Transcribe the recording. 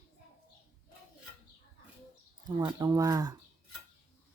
ลงวัดลงวา